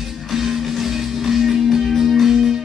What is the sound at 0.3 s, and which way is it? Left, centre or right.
Music, centre.